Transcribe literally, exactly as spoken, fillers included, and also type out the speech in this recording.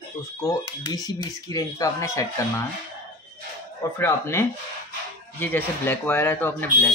उसको बीस ही बीस की रेंज पे आपने सेट करना है। और फिर आपने ये जैसे ब्लैक वायर है तो आपने ब्लैक।